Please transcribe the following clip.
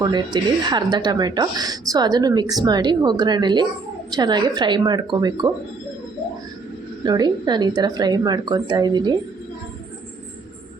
ಇಟ್ಕೊಂಡಿರ್ತೀನಿ ಅರ್ಧ tomato. So ಅದನ್ನು mix ಮಾಡಿ ಒಗ್ಗರಣೆಲಿ ಚೆನ್ನಾಗಿ ಫ್ರೈ ಮಾಡ್ಕೋಬೇಕು. ನೋಡಿ, ನಾನು ಈ ಥರ ಫ್ರೈ ಮಾಡ್ಕೊತಾ ಇದ್ದೀನಿ.